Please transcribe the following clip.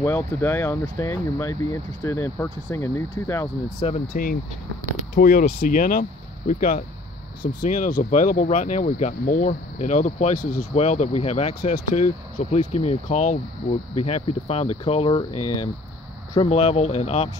Well, today I understand you may be interested in purchasing a new 2017 Toyota Sienna. We've got some Siennas available right now. We've got more in other places as well that we have access to. So please give me a call. We'll be happy to find the color and trim level and options.